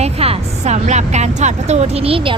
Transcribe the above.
ค่ะสำหรับการถอดประตูทีนี้เดี๋ยว